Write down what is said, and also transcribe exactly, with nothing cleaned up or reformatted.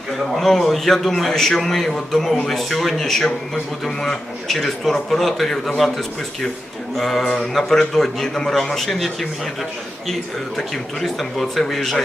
Ну, я думаю, що ми от домовились сьогодні, що ми будемо через туроператорів давати списки е, напередодні номера машин, які їдуть, і е, таким туристам, бо це виїжджає.